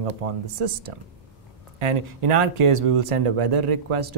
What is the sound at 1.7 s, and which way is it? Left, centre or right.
Speech, right.